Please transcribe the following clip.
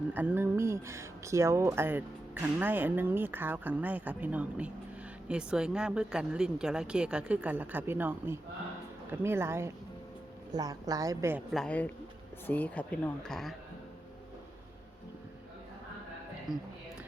อันนึงมีเขียวข้างในอันนึงมีขาวข้างในค่ะพี่น้องนี่ นี่สวยงามคือกันลิ้นจระเข้ก็คือกันล่ะค่ะพี่น้องนี่ ก็มีหลาย หลากหลายแบบหลายสีค่ะพี่น้องค่ะ